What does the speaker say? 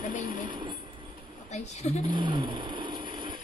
Nabay. Patay siya.